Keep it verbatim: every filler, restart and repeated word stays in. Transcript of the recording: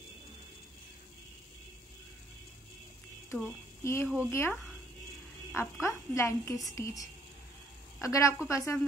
तो ये हो गया आपका ब्लैंकेट स्टिच। अगर आपको पसंद।